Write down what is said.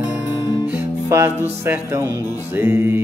faz do sertão um luzeiro.